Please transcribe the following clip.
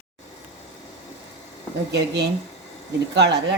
നോക്കി നോക്കിയേ, ഇതിന് കളറ്.